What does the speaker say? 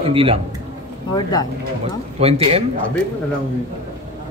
Hindi lang. More than. No? 20M? Sabi mo na lang.